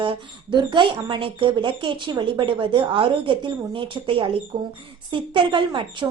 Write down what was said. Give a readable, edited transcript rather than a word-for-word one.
துர்க்கை அம்மனுக்கு விளக்கேற்றி வழிபடுவது ஆரோக்கியத்தில் முன்னேற்றத்தை அளிக்கும். சித்தர்கள் மற்றும்